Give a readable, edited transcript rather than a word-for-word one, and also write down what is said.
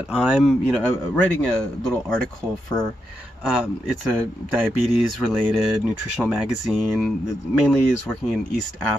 I'm writing a little article for, it's a diabetes-related nutritional magazine that mainly is working in East Africa.